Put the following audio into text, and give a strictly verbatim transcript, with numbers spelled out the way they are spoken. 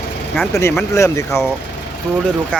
งานตัวนี้มันเริ่มที่เขาสู่ฤดูกาล